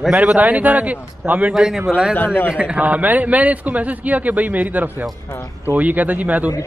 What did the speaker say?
मैंने बताया नहीं था ना कि हम भाई ने बुलाया था, लेकिन हाँ, मैंने इसको मैसेज किया कि भाई मेरी तरफ से आओ, तो ये कहता जी मैं तो उनकी।